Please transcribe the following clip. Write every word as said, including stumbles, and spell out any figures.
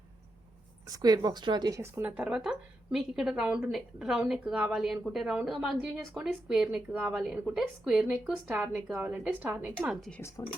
Square box draw చేసేసుకున్న తర్వాత మీకు ఇక్కడ round neck round neck కావాలి అనుకుంటే రౌండ్గా మార్క్ చేసేసుకోండి. స్క్వేర్ నెక్ కావాలి అనుకుంటే square neck, star neck కావాలంటే star neck mark చేసేసుకోండి.